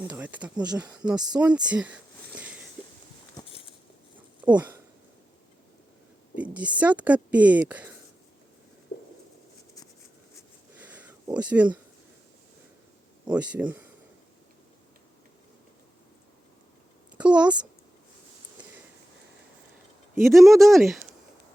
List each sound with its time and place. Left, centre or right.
0.0 s a woman's voice: centre
1.3 s a sound: centre
3.4 s a sound: centre
4.4 s speech: centre
6.3 s a woman's voice: centre
10.8 s a sound: centre
13.3 s a woman's voice: centre
17.2 s a woman's voice: centre
20.2 s a woman's voice: centre